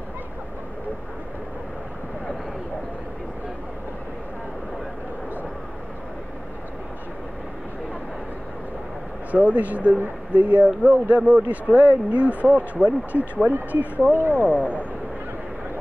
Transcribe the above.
So this is the roll demo display, new for 2024.